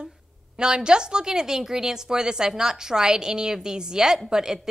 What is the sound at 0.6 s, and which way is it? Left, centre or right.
A woman's voice, right.